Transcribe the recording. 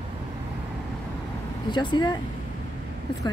Did y'all see that? It's going.